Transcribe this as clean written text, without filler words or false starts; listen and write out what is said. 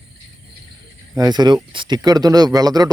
Guys, ഒരു stick എടുത്തുകൊണ്ട് വെള്ളത്തിലോട്ട്.